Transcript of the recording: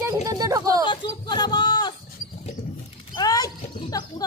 ভিতর দিয়ে ঢোকো। চুপ করে বস। এই দুটা।